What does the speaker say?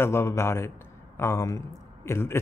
I love about it, it's